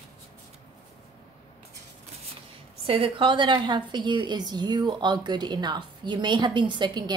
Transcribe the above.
So the card that I have for you is you are good enough. You may have been second